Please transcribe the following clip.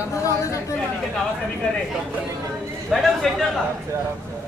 Madam, सेंटरला.